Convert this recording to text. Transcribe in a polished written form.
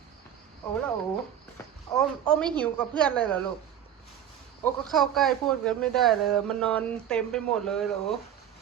โอ้ละโอ โอ้โอ้ไม่หิวกับเพื่อนเลยเหรอลูก โอ้ก็เข้าใกล้พวกนั้นไม่ได้เลย มันนอนเต็มไปหมดเลยเหรอ